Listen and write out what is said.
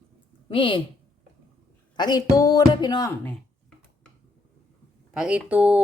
มี ผักอีตูเด้อพี่น้องนี่ ผักอีตู